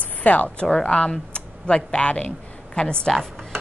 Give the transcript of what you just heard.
Felt or like batting kind of stuff.